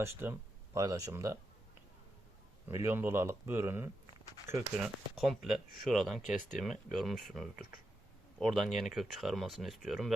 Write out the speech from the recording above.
Paylaştığım paylaşımda milyon dolarlık bir ürünün kökünü komple şuradan kestiğimi görmüşsünüzdür. Oradan yeni kök çıkarmasını istiyorum.